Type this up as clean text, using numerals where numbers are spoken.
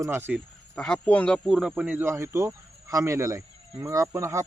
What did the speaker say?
असेल तर हा पोंगा पूर्णपणे जो आहे तो हा मेलेला आहे. मग आपण हा